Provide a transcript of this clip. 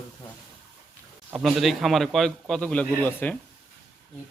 আপনাদের এই খামারে কতগুলো গরু আছে? এই।